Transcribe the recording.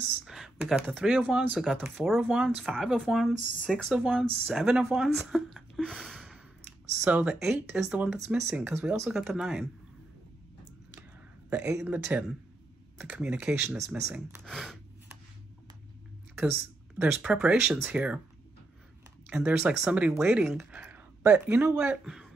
We got the Three of Wands. We got the Four of Wands, Five of Wands, Six of Wands, Seven of Wands. So the 8 is the one that's missing because we also got the 9. The 8 and the 10. The communication is missing. Because there's preparations here. And there's like somebody waiting. But you know what?